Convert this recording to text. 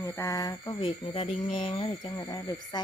Người ta có việc người ta đi ngang thì cho người ta được xem.